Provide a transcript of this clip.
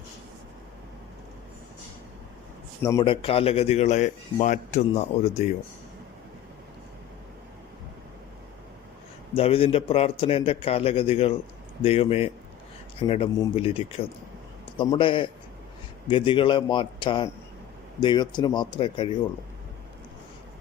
നമ്മുടെ കാലഗതികളെ മാറ്റുന്ന ഒരു ദൈവം. ദാവീദിന്റെ പ്രാർത്ഥന, എന്റെ കാലഗതികൾ ദൈവമേ അങ്ങയുടെ മുമ്പിലിരിക്കുന്നു. നമ്മുടെ ഗതികളെ മാറ്റാൻ ദൈവത്തിന് മാത്രമേ കഴിയുള്ളൂ.